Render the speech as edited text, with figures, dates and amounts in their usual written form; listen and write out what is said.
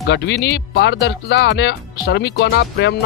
ગઢવીની પારદર્શકતા અને શ્રમિકોના પ્રેમના.